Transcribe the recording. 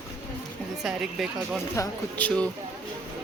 ಇದು ಸ್ಯಾರಿಗೆ ಬೇಕಾಗುವಂಥ ಕುಚ್ಚು.